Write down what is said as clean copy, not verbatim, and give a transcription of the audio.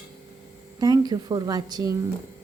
Thank you for watching.